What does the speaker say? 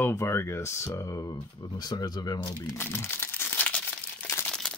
Vargas of the Stars of MLB.